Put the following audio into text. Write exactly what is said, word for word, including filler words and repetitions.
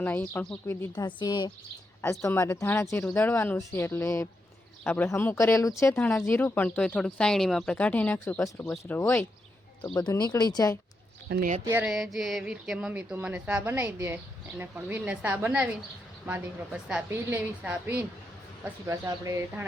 એ પણ સૂકવી દીધા છે. આજ તો મારે ધાણા જીરું દળવાનું છે, એટલે આપણે હમું કરેલું છે ધાણા જીરું, પણ તોય થોડુંક સાયણીમાં આપણે કાઢી નાખશું, કચરો બચરો હોય તો બધું નીકળી જાય. અને અત્યારે જે વીર કે મમ્મી તું મને ચા બનાવી દે, એને પણ વીરને ચા બનાવી, મા દીકરો પછી ચા પી લેવી. ચા પીને પછી પાછા આપણે ધાણા.